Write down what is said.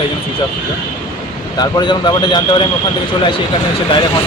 এই জন্য switch off ছিল। তারপরে যখন ব্যাপারটা জানতে পারি, আমি ওখান থেকে চলে আসি। এখানে এসে ডাইরেক্ট।